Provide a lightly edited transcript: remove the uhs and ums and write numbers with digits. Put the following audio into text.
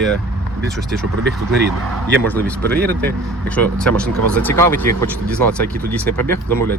Більшості, що пробіг тут не рідний. Є можливість перевірити. Якщо ця машинка вас зацікавить і хочете дізнатися, який тут дійсний пробіг, замовляйте.